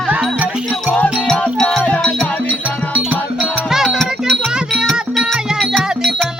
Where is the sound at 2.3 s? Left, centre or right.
Left.